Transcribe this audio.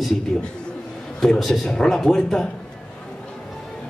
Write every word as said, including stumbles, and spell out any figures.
Principio. Pero se cerró la puerta.